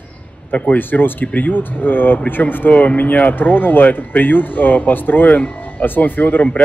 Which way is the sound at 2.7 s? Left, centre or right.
Left.